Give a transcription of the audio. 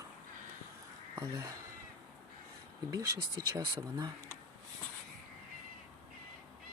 Але в більшості часу вона.